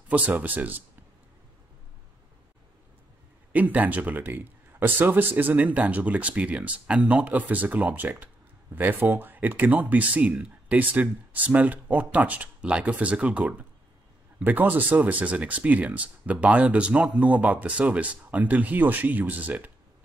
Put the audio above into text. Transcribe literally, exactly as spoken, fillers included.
For services. Intangibility. A service is an intangible experience and not a physical object. Therefore, it cannot be seen, tasted, smelt, or touched like a physical good. Because a service is an experience, the buyer does not know about the service until he or she uses it.